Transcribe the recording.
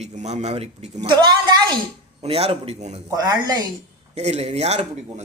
பிடிக்குமா? மேவரிக் பிடிக்குமா? உன்னை யாரை பிடிக்கும் உனக்கு? கொள்ளை. இல்லை, யாரை பிடிக்கும் உனக்கு?